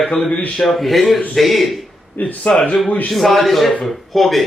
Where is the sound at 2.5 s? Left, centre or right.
Left.